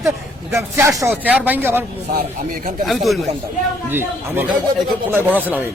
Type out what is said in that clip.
Chair সহ chair ভাঙ্গে আবার। স্যার, আমি এখানকার আমি দোকানদার। জি। আমি এখানে কোনায় বসা ছিলাম আমি।